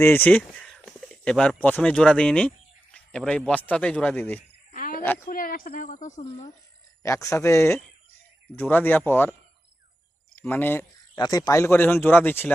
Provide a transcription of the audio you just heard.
দিয়েছি। এবার প্রথমে জোড়া দিইনি, এবার এই বস্তাতেই জোড়া দিয়ে দিই। আমাদের ফুলের গাছটা দেখো কত সুন্দর। একসাথে জোড়া দেওয়ার পর মানে এত পাইল করে যখন জোড়া দিচ্ছিলাম।